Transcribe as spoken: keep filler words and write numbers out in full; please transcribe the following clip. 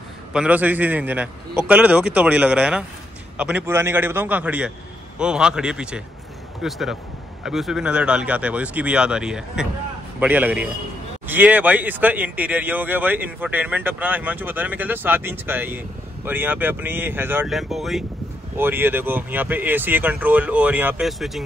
पंद्रह सौ CC engine है। और कलर देखो कितना बढ़िया लग रहा है ना। अपनी पुरानी गाड़ी बताऊँ कहाँ खड़ी है, वो वहाँ खड़ी है पीछे उस तरफ। अभी उस पर भी नज़र डाल के आते हैं भाई, उसकी भी याद आ रही है। बढ़िया लग रही है। ये भाई इसका इंटीरियर ये हो गया भाई। इंफोटेनमेंट अपना हिमांशु बता रहे हैं, मेरे ख्याल से सात इंच का है ये। और यहाँ पे अपनी हैजार्ड लैंप हो गई। और ये देखो यहाँ पे एसी कंट्रोल और यहाँ पे स्विचिंग।